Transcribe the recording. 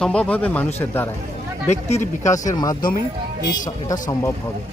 সম্ভব হবে মানুষের দ্বারাই, ব্যক্তির বিকাশের মাধ্যমেই এটা সম্ভব হবে।